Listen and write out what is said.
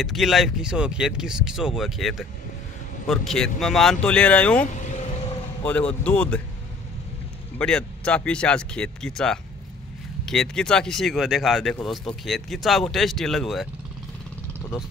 खेत की लाइफ किसो, खेत किसो हुआ खेत, और खेत में मान तो ले रहा हूँ। और देखो दूध बढ़िया चाय पीछे आज खेत की चाय, खेत की चाय किसी को देखा। देखो दोस्तों खेत की चाय को टेस्ट ही अलग हुआ है। तो दोस्तों।